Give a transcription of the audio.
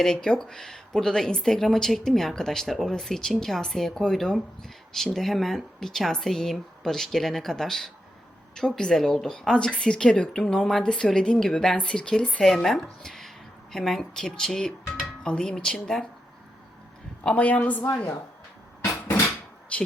Gerek yok. Burada da Instagram'a çektim ya arkadaşlar. Orası için kaseye koydum. Şimdi hemen bir kase yiyeyim Barış gelene kadar. Çok güzel oldu. Azıcık sirke döktüm. Normalde söylediğim gibi ben sirkeli sevmem. Hemen kepçeyi alayım içinden. Ama yalnız var ya.